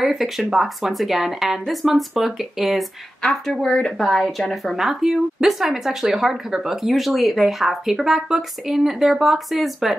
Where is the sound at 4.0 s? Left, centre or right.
Centre.